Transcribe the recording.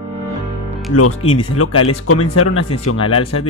Los índices locales comenzaron ascensión al alza.